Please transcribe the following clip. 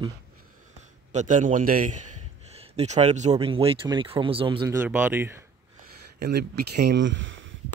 But then one day, they tried absorbing way too many chromosomes into their body, and they became